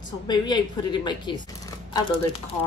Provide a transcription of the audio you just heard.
So maybe I put it in my case. Another card.